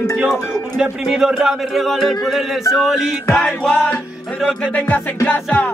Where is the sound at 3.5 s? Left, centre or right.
Centre.